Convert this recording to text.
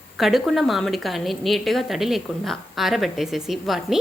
కడుక్కున్న మామిడికాయల్ని నీట్గా తడి లేకుండా ఆరబెట్టేసేసి వాటిని